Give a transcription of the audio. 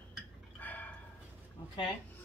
Okay.